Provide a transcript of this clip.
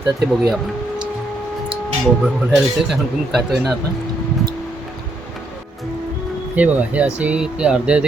तर ते बघूया आपण. बोबडं बोलायला येतं कारण तुम्ही खातोय ना आता. हे बघा, हे असे ते अर्धे अर्धे.